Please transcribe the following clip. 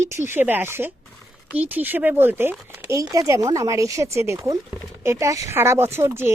Kit হিসেবে আসে। Kit হিসেবে বলতে এইটা যেমন আমার এসেছে, দেখুন, এটা সারা বছর যে